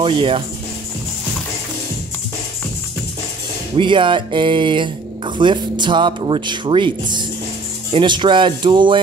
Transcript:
Oh yeah. We got a Clifftop Retreat. Innistrad dual